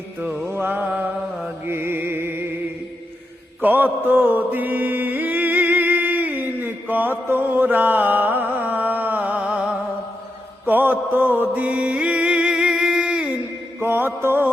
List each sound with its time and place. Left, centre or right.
0.4 s a sound: right
1.6 s music: right
3.6 s mantra: right
10.7 s music: right
13.7 s mantra: right